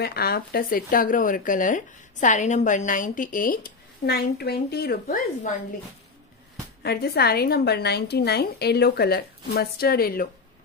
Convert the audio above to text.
ஆப்டாக set ஆகுற ஒரு colour. Saree number 98, 920 rupees only. அடுத்து saree number 99, yellow colour, mustard yellow.